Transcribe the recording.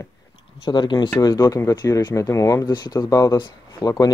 Čia tarkim įsivaizduokim, kad čia yra išmetimo vamzdis šitas baltas flakonėlis.